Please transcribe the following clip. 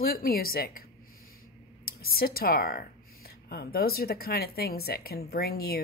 Flute music, sitar, those are the kind of things that can bring you